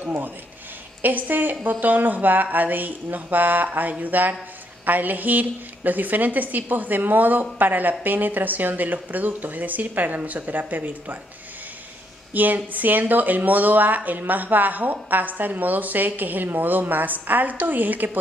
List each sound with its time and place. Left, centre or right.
0.0 s speech: right
12.4 s speech: right